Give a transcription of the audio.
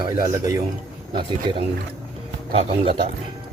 Ilalagay yung natitirang kakanggata.